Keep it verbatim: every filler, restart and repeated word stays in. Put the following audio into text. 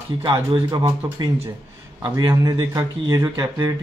बाकी का आजू बाजू का भाग तो पिंच है। अभी हमने देखा कि ये जो कैपिलरी।